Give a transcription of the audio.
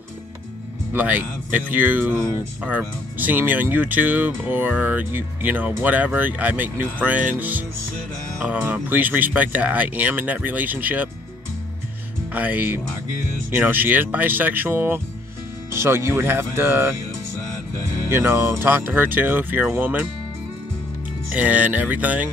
Like, if you are seeing me on YouTube or, you know, whatever, I make new friends. Please respect that I am in that relationship. You know, she is bisexual, so you would have to, you know, talk to her too if you're a woman and everything.